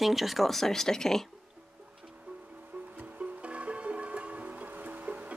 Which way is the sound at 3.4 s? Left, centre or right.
Right.